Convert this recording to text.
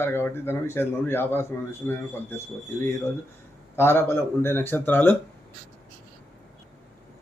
కాబట్టి ధన విషయంలోనూ వ్యాపార సంబంధించిన పని చేసుకోవచ్చు. ఇవి ఈరోజు తారాబలం ఉండే నక్షత్రాలు.